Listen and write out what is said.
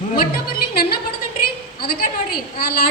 ಒಟ್ಟ ಬರ್ಲಿಲ್ಲ, ನನ್ನ ಬಡದನ್ರಿ. ಅದಕ್ಕ ನೋಡ್ರಿ ಆ.